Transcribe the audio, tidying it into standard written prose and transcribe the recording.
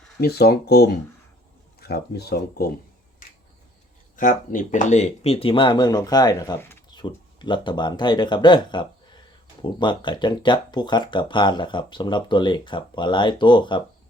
มีสองกลม ครับมีสองกลม ครับนี่เป็นเลขมีที่มาเมืองหนองคายนะครับชุดรัฐบาลไทยนะครับเด้อครับ ผู้มักกะจังจัดผู้คัดกะพานนะครับสำหรับตัวเลขครับว่าหลายโตครับ